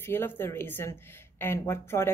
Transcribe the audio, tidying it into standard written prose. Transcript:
Feel of the resin and what product.